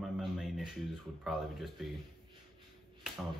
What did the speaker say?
My main issues would probably just be some of